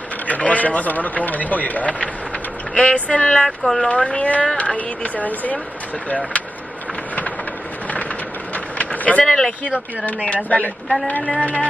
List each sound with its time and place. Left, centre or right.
0.3 s speech: left
3.4 s speech: centre
3.9 s speech: left
8.5 s vehicle: left
9.2 s speech: centre
9.7 s speech: left